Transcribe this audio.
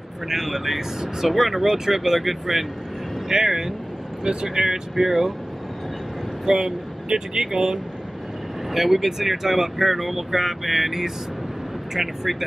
For now, at least. So we're on a road trip with our good friend Aaron, Mr. Aaron Shapiro from Get Your Geek On. And we've been sitting here talking about paranormal crap, and he's trying to freak the